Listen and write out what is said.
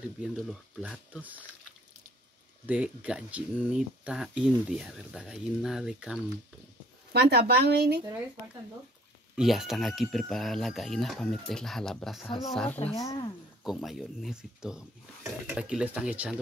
Viendo los platos de gallinita india, ¿verdad? Gallina de campo. ¿Cuántas van, Amy? Tres, faltan dos. Y ya están aquí preparadas las gallinas para meterlas a las brasas, asarlas con mayonesa y todo. Miren. Aquí le están echando.